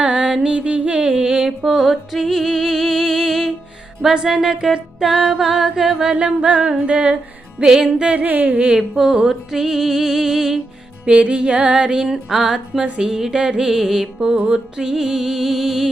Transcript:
நிதியே போற்றி. வசனகர்த்தாவாக வலம் வந்த வேந்தரே போற்றி. பெரியாரின் ஆத்ம சீடரே போற்றி.